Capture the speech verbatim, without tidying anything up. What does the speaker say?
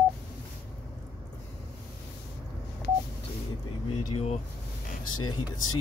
D A B radio, I say heated seat.